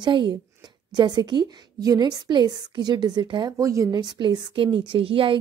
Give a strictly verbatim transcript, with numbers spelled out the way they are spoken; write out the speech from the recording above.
चाहिए। जैसे कि यूनिट्स प्लेस की जो डिजिट है वो यूनिट्स प्लेस के नीचे ही आएगी।